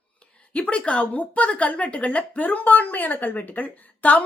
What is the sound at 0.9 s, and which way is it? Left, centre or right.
A woman's voice, left.